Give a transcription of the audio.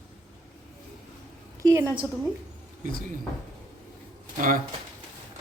কি এনেছো তুমি? কিছুই না। আয়।